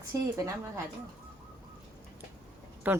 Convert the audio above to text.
ชีไปนำนะคะเด้อ ต้น